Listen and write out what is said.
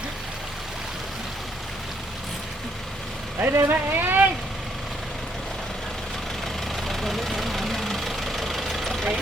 เฮ้ยเดินมาเอง